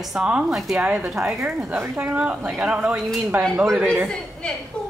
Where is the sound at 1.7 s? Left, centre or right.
Right.